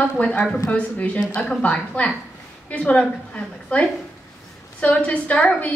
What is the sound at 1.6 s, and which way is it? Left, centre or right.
A woman's voice, left.